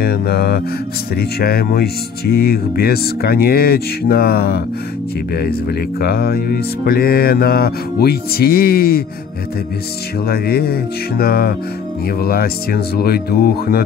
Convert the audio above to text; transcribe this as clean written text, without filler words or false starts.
Встречай мой стих бесконечно, тебя извлекаю из плена. Уйти — это бесчеловечно, не властен злой дух над.